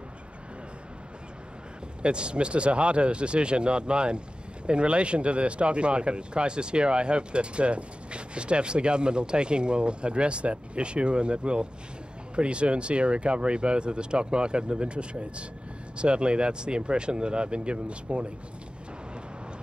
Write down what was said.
It's Mr. Suharto's decision, not mine. In relation to the stock market crisis here, I hope that the steps the government are taking will address that issue and that we'll pretty soon see a recovery both of the stock market and of interest rates. Certainly that's the impression that I've been given this morning.